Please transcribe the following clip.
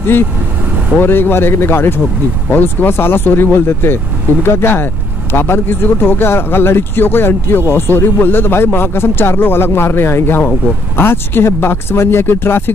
थी और एक बार एक ने गाड़ी ठोक दी और उसके बाद साला सॉरी बोल देते। इनका क्या है, अपन किसी को ठोके अगर लड़कियों को या आंटियों को सॉरी बोल दे तो भाई माँ कसम चार लोग अलग मारने आएंगे हमको। आज के है बागसेवनिया के ट्रैफिक।